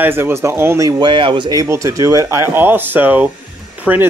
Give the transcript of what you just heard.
It was the only way I was able to do it. I also printed